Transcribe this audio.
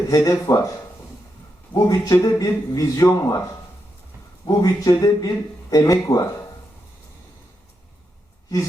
Hedef var. Bu bütçede bir vizyon var. Bu bütçede bir emek var.